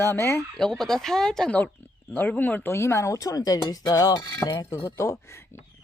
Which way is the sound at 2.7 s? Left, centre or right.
Left.